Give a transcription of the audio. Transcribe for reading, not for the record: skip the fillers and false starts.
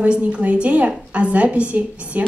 Возникла идея о записи всех.